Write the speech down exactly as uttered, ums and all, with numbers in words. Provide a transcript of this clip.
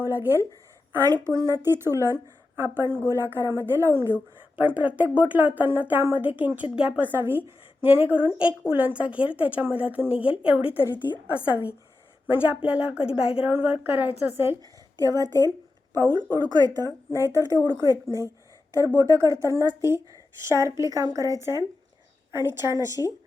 लागेल आणि पुन्हा तीच उलन आपण गोलाकारामध्ये लावून घेऊ. पण प्रत्येक बोट लावताना त्यामध्ये किंचित गॅप असावी, जेणेकरून एक उलनचा घेर त्याच्या मधातून निघेल एवढी तरी ती असावी. म्हणजे आपल्याला कधी बॅकग्राऊंड वर्क करायचं असेल तेव्हा ते पाऊल ओळखू येतं, नाहीतर ते ओळखू येत नाही. तर बोटं करतानाच ती शार्पली काम करायचं आहे आणि छान अशी.